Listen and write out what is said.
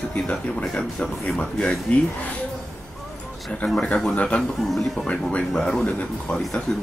Setidaknya mereka bisa menghemat gaji yang akan mereka gunakan untuk membeli pemain-pemain baru dengan kualitas dan